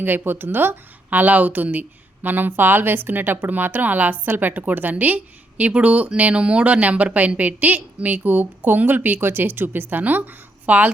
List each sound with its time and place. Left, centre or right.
0.0 s a woman's voice: right